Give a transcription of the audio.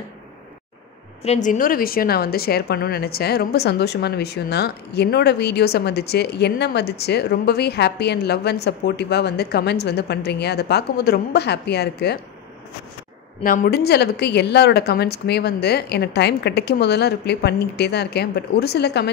Friends, இன்னொரு விஷயம் நான் வந்து ஷேர் பண்ணணும்னு நினச்சேன். ரொம்ப சந்தோஷமான விஷயம் தான். என்னோடய வீடியோஸை மதித்து, என்னை மதித்து ரொம்பவே happy and love and சப்போர்ட்டிவாக வந்து கமெண்ட்ஸ் வந்து பண்ணுறீங்க. அதை பார்க்கும்போது ரொம்ப ஹாப்பியாக இருக்குது. நான் முடிஞ்ச அளவுக்கு எல்லாரோட கமெண்ட்ஸ்க்குமே வந்து எனக்கு டைம் கிடைக்கும் போதெல்லாம் ரிப்ளை பண்ணிக்கிட்டே தான் இருக்கேன். பட் ஒரு சில கமெண்ட்ஸ்